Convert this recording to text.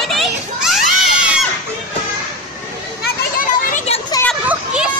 Natasha Dominic yang sayang cookies.